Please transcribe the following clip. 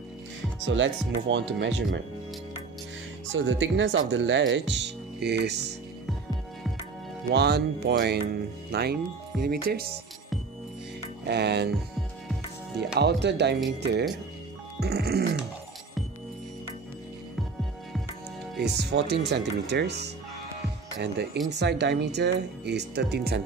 So let's move on to measurement. So the thickness of the ledge is 1.9 millimeters, and the outer diameter is 14 centimeters, and the inside diameter is 13 centimeters.